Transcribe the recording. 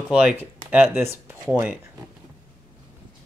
Like at this point.